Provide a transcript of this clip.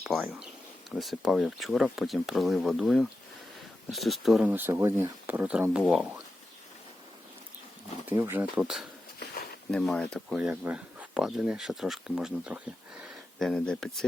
Висипаю. Висипав я вчора, потім пролив водою. Ось цю сторону сьогодні протрамбував. От, і вже тут немає такої якби впадини, ще трошки можна трохи де-не-де підсипати.